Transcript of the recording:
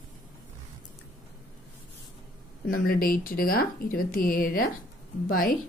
നമ്മൾ ഡേറ്റ് ഇടുക 27 ബൈ.